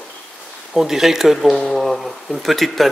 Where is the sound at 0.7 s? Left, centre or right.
Centre.